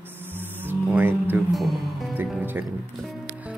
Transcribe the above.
0.24. Kita guna cara ni pula.